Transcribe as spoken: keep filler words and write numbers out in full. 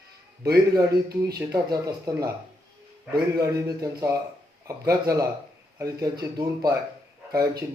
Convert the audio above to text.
बैलगाडीतून शेतात जात असताना बैलगाडीने त्यांचा अपघात झाला आणि त्यांचे दोन पाय कायमचे.